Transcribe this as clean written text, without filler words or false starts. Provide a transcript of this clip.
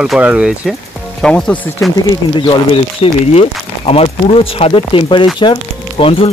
করা রয়েছে, সমস্ত সিস্টেম থেকেই কিন্তু জল বেরোচ্ছে, বেরিয়ে আমার পুরো ছাদের টেম্পারেচার কন্ট্রোল।